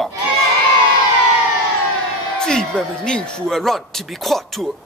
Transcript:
Si memini fuerant tibi quattuor.